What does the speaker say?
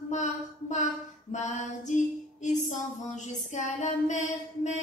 Mar, mar, mardi, ils s'en vont jusqu'à la mer, mer.